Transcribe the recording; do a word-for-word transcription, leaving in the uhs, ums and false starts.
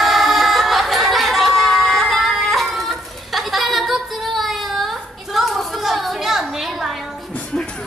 이따가 꼭 들어와요. 들어올 수가 없으면 내일 봐요.